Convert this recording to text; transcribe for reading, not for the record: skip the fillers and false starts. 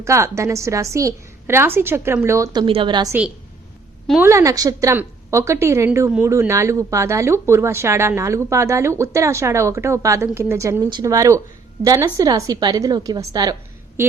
ధనస్సు రాశి రాశి చక్రంలో 9వ రాశి. మూల నక్షత్రం 1, 2, 3, 4 పాదాలు, పూర్వాషాఢ 4 పాదాలు, ఉత్తరాషాఢ 1వ పాదం కింద జన్మించిన వారు ధనస్సు రాశి పరిధిలోకి వస్తారు. ఈ